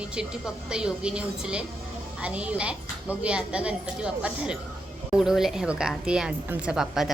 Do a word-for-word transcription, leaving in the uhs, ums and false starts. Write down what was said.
ही चिठ्ठी फक्त योगीने उचलेल आणि नाही, बघूया आता गणपती बाप्पा धरवेल. उडवले. हे बघा, ते आमचा बाप्पा.